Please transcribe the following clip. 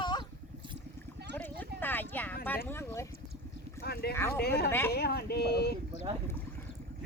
บ่ได้อึดตายอยากบ้านเมืองเลย ฮ้อนเด้ ฮ้อนเด้ ฮ้อนเด้ ฮ้อนเด้